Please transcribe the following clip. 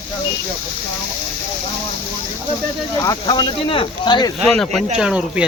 58 હતી ને? 195 રૂપિયા.